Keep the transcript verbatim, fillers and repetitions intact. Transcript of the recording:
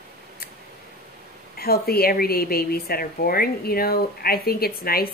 Healthy everyday babies that are born. You know, I think it's nice.